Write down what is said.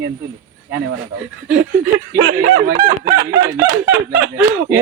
ಎಂತುಲಿ ಯಾನೆ ಬನ್ನಡ.